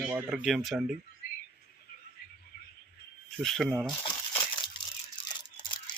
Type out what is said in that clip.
Water games అండి, చూస్తున్నారా?